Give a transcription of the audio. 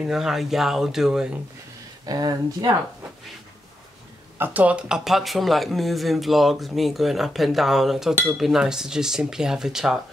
You know how y'all doing. And yeah, I thought apart from like moving vlogs, me going up and down, I thought it would be nice to just simply have a chat.